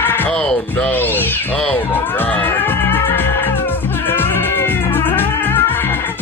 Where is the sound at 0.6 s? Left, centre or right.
Left.